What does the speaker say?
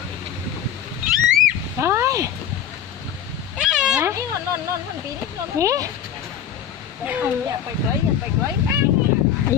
ไป นี่นอนนอนนอนคนปีนี่นอน นี่ อย่าไปไกลอย่าไปไกล